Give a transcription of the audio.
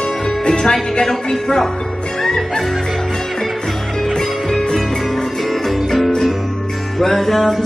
Are you trying to get up me frock? Right out the